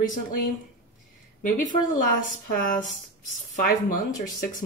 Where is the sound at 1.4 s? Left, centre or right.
Left.